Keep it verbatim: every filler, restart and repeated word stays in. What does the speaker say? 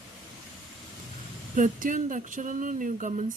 ಪ್ರತಿಯೊಂದು ಅಕ್ಷರನೂ ನೀವು ಗಮನಿಸ್.